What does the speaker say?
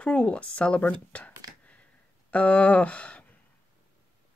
Cruel Celebrant. Ugh.